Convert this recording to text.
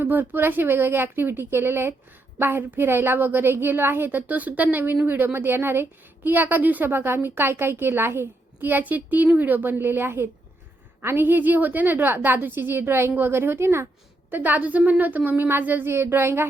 भरपूर असे वेगवेगळे ॲक्टिव्हिटी केलेले आहेत. बाहेर फिरायला वगैरे गेलो आहे, तर तो सुद्धा नवीन व्हिडिओमध्ये येणार आहे की एका दिवसा बघा आम्ही काय काय केलं आहे, की याचे 3 व्हिडिओ बनलेले आहेत. आणि हे जे होते ना दादूची जी ड्रॉइंग वगैरे होती ना, तर दादूचं म्हणणं होतं, मम्मी माझं जे ड्रॉइंग आहे.